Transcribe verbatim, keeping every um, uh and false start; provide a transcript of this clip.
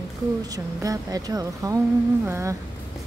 Cô chẳng gặp phải chỗ không à.